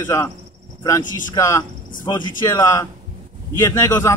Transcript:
Franciszka, zwodziciela, jednego z